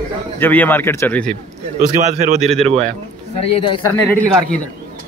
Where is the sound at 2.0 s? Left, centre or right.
Centre.